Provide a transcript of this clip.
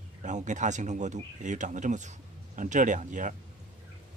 然后跟它形成过渡，也就长得这么粗。然后这两节。